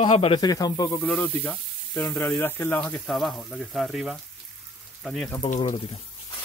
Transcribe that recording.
Hoja parece que está un poco clorótica, pero en realidad es que es la hoja que está abajo, la que está arriba también está un poco clorótica.